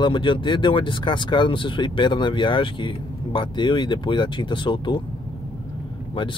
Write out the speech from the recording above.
Lama dianteira deu uma descascada, não sei se foi pedra na viagem que bateu e depois a tinta soltou. Mas